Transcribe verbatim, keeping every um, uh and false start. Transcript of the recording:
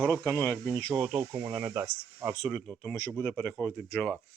Перегородка, ну, якби нічого толку вона не дасть. Абсолютно, тому що буде переходити бджола.